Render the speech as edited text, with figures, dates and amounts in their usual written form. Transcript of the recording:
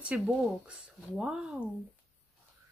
Бокс. Вау!